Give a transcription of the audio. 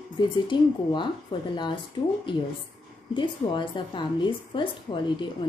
Visiting Goa for the last 2 years. This was the family's first holiday on.